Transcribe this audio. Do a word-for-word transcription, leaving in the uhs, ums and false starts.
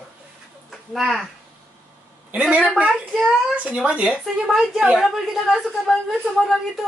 Nah, Ini mirip senyum nih. Aja. Senyum aja ya. Senyum aja, Iya. walaupun kita nggak suka banget sama orang itu.